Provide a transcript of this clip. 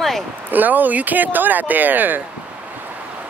No, you can't throw that there.